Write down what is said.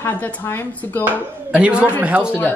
Had the time to go. And he was going from house to